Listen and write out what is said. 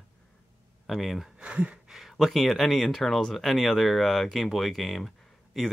I mean, looking at any internals of any other Game Boy game, either